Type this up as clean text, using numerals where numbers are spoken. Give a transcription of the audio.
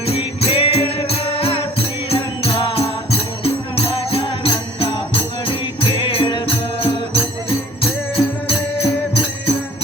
खेळ ग श्रीरंगा, रंगा फुगडी खेळ ग.